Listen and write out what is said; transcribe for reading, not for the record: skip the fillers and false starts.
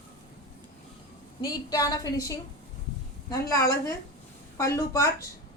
நீட்டான ஃபினிஷிங், நல்ல அழகு. பல்லு பார்ட்.